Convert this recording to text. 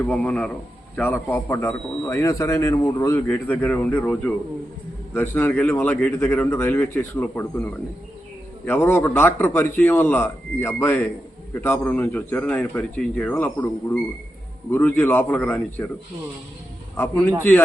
బొమ్మన్నారు. చాలా కోపడ్డారు. అయినా సరే నేను 3 రోజులు గేటు దగ్గరే ఉండి రోజు దర్శనానికి వెళ్ళి మళ్ళీ గేటు దగ్గర ఉండి రైల్వే స్టేషన్లో పడుకునేవాడిని. ఎవరో ఒక డాక్టర్ పరిచయం వల్ల ఈ అబ్బాయి పిఠాపురం నుంచి వచ్చారని ఆయన పరిచయం చేయడం వల్ల అప్పుడు గురూజీ లోపలికి రానిచ్చారు. అప్పటి నుంచి.